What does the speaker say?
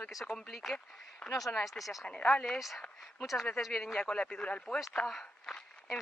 De que se complique, no son anestesias generales, muchas veces vienen ya con la epidural puesta. En